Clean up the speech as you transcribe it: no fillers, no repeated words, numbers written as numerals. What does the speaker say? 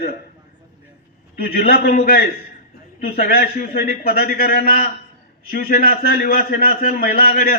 तू जिल्हा प्रमुख आहेस, तू सगळ्या शिवसैनिक पदाधिकाऱ्यांना, शिवसेना असेल, युवा सेना असेल, महिला आघाडी.